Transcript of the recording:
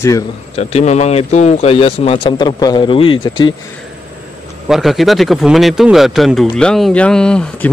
Jadi memang itu kayak semacam terbaharui. Jadi warga kita di Kebumen itu nggak ada dulang yang gimana.